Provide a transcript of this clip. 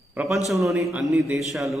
ప్రపంచంలోని అన్ని దేశాలు.